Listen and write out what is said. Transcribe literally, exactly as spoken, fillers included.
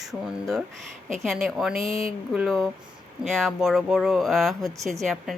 সুন্দর। এখানে অনেকগুলো বড় বড় হচ্ছে যে আপনার।